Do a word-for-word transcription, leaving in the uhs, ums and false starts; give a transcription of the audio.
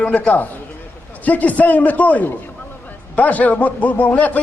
Керівника. Тільки з цією метою. Перша молитва.